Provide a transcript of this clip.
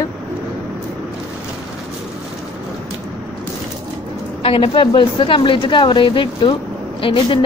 അങ്ങനെ pebbles complete cover ചെയ്തിട്ടു. ഇനി ഇതിന്റെ